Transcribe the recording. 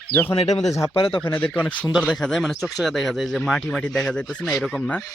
যখন এটার মধ্যে ঝাঁপ পারে তখন এদেরকে অনেক সুন্দর দেখা যায়, মানে চকচকা দেখা যায়, যে মাটি মাটি দেখা যাইতেছে না এরকম না।